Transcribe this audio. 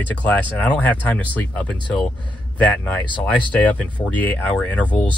To class, and I don't have time to sleep up until that night. So I stay up in 48-hour intervals.